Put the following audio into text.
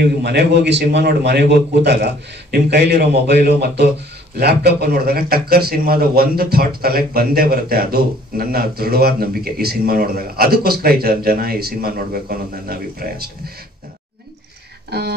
ನೀವು ಮನೆಗೆ ಹೋಗಿ ಸಿನಿಮಾ ನೋಡಿ ಮನೆಗೆ ಹೋಗಿ ಕೂತಾಗ ನಿಮ್ಮ ಕೈಲಿರೋ ಮೊಬೈಲು ಮತ್ತು ಲ್ಯಾಪ್ಟಾಪ್ ನೋಡಿದಾಗ ಟಕ್ಕರ್ ಸಿನಿಮಾದ ಒಂದು ಥಾಟ್ ತಲೆಗೆ ಬಂದೇ ಬರುತ್ತೆ. ಅದು ನನ್ನ ದೃಢವಾದ ನಂಬಿಕೆ ಈ ಸಿನಿಮಾ ನೋಡಿದಾಗ. ಅದಕ್ಕೋಸ್ಕರ ಈ ಜನ ಈ ಸಿನಿಮಾ ನೋಡಬೇಕು ಅನ್ನೋದು ನನ್ನ ಅಭಿಪ್ರಾಯ ಅಷ್ಟೇ.